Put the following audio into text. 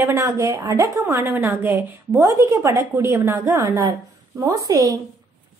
அடக்கமானவனாக, போதிக்கப்படக்கூடியவனாக ஆனார். மோசே.